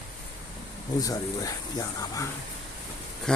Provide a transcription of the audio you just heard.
ဥစ္စာတွေပဲပြတာပါ။